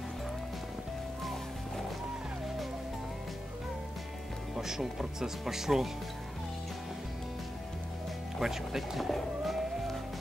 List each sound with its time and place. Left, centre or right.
4.6 s speech: centre
8.4 s speech: centre